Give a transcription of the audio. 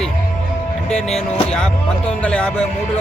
అంటే నేను 1953లో.